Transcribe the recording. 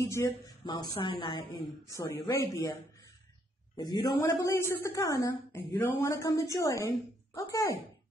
Egypt, Mount Sinai in Saudi Arabia. If you don't want to believe Sister Kahna and you don't want to come to Jordan, okay.